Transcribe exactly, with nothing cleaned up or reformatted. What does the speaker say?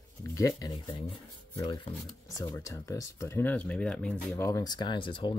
get anything really from Silver Tempest, but who knows? Maybe that means the Evolving Skies is holding.